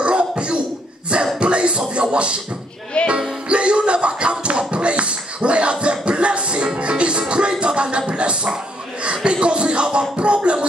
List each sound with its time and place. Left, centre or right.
0.0 s cough: right
1.4 s music: right
2.9 s music: left
3.4 s a sound: right